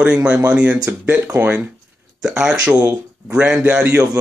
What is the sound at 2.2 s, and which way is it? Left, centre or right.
Speech, centre.